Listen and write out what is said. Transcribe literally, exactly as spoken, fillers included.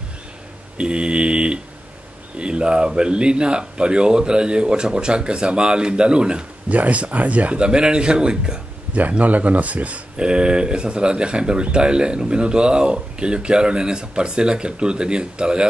Y, y la Berlina parió otra, otra potranca que se llamaba Linda Luna. Ya, es, ah, ya. Que también era hija del Huinca. Ya, no la conoces. Eh, esa se la vendía Jaime Ruiz Tagle en un minuto dado, que ellos quedaron en esas parcelas que Arturo tenía en Talagante.